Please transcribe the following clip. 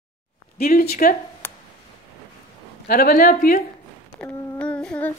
Dilini çıkar. Araba ne yapıyor?